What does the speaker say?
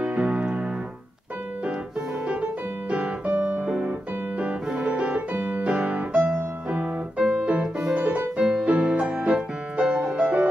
(no speech)